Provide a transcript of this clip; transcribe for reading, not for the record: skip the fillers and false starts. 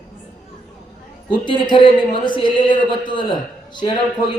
ಕೂತಿರಿ ಖರೆ, ನಿಮ್ಮ ಮನಸ್ಸು ಎಲ್ಲೆಲ್ಲಿ ಗೊತ್ತದಲ್ಲ. ಸೇಡಂಕ್ ಹೋಗಿ.